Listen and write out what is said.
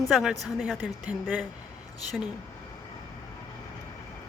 현장을 전해야 될 텐데 주님.